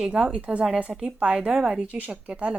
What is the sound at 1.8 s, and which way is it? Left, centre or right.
Speech, right.